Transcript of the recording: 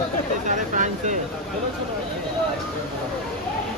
सारे फैंस है।